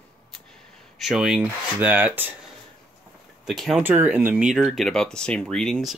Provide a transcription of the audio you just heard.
Showing that the counter and the meter get about the same readings.